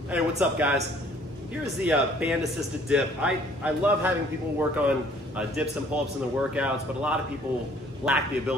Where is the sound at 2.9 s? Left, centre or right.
Centre.